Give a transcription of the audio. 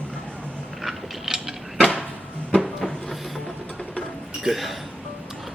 Good.